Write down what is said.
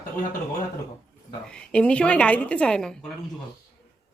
ওই হাতটা ঢোকাও, ওই হাতটা ঢোকাও, দাঁড়াও। এমনি সময় গায়ে দিতে চায় না। গলাটা উঁচু করো।